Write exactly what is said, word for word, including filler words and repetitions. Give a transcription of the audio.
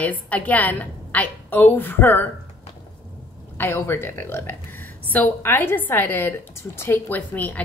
Again, I over, I overdid it a little bit. So I decided to take with me, I